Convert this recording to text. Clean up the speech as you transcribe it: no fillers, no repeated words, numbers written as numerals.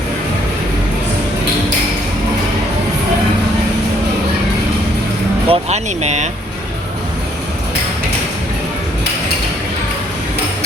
For anime.